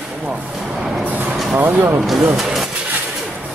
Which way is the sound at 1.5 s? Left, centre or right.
Right.